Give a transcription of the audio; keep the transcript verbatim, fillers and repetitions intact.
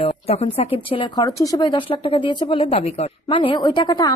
তখন সাকিব ছেলের খরচ হিসেবে দশ লাখ টাকা দিয়েছে বলে দাবি করে। মানে ওই টাকাটা।